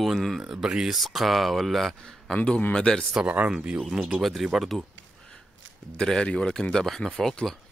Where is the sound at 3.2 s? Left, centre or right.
Right.